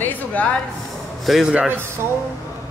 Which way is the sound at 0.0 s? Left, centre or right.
Centre.